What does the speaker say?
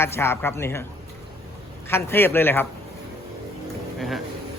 ฉาบครับนี่ฮะ ขั้นเทพเลยเลยครับ นะฮะ